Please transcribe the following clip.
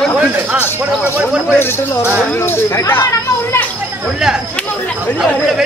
நம்ம உள்ள. உள்ள.